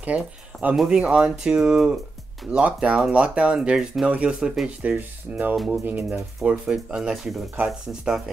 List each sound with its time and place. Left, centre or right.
0.0 s speech: right
0.7 s speech: centre